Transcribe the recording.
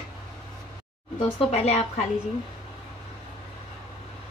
दोस्तों पहले आप खा लीजिए।